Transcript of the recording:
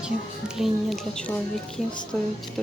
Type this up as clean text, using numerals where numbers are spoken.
Длинні для чоловіків стоять.